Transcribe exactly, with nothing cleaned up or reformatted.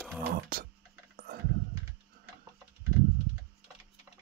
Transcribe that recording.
part.